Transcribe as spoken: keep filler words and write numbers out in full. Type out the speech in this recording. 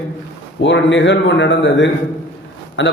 ஒரு நிகழ்வு நடந்தது. அந்த